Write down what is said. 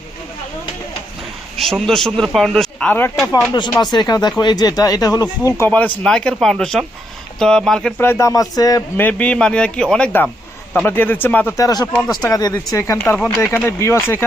সুন্দর সুন্দর ফাউন্ডেশন। আরও একটা ফাউন্ডেশন আছে এখানে দেখো, এই যে এটা, এটা হলো ফুল কভারেজ নাইকের ফাউন্ডেশন। তো মার্কেট প্রাইস দাম আছে মেবি মানে আর কি অনেক দাম, তো আমরা দিয়ে দিচ্ছি মাত্র 1350 টাকা দিয়ে দিচ্ছি এখানে। তারপর এখানে বিও আছে। এখানে।